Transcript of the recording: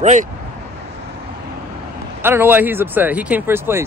Right? I don't know why he's upset. He came first place.